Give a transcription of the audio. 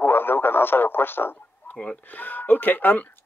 Who can answer your question. All right. Okay.